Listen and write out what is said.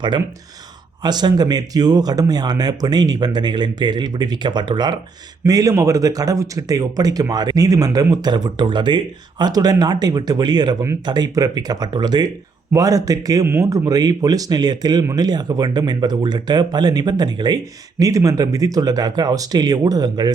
அசங்க Matthew கடுமையான பிணை நிபந்தனைகளின் பேரில் விடுவிக்கப்பட்டுள்ளார். மேலும் அவரது கடவுச்சீட்டை ஒப்படைக்குமாறு நீதிமன்றம் உத்தரவிட்டுள்ளது. அத்துடன் நாட்டை விட்டு வெளியேறவும் தடை பிறப்பிக்கப்பட்டுள்ளது. வாரத்திற்கு 3 முறை போலீஸ் நிலையத்தில் முன்னிலையாக வேண்டும் என்பது உள்ளிட்ட பல நிபந்தனைகளை நீதிமன்றம் விதித்துள்ளதாக ஆஸ்திரேலிய ஊடகங்கள்